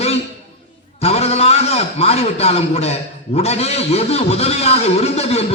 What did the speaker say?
தவறுதலாக மாறிவிட்டாலும் கூட உடனே எது உதவியாக இருந்தது என்று.